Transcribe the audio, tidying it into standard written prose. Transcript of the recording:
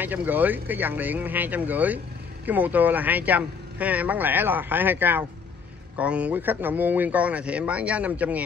250, cái dàn điện 250, cái motor là 200 ha, em bán lẻ là phải hơi cao. Còn quý khách nào mua nguyên con này thì em bán giá 500.000.